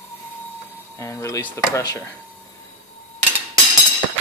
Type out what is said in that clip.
And release the pressure.